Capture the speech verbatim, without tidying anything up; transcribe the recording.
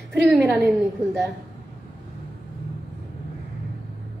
फिर भी मेरा नींद नहीं खुलता है।